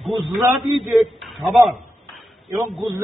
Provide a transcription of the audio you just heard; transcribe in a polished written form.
গুজরাটি যে খাবার এবং।